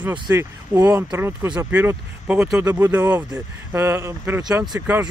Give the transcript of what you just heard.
U ovom trenutku za Pirot, pogotovo da bude ovde. Piroćanci kažu